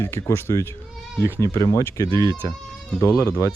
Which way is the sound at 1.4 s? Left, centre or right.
Left.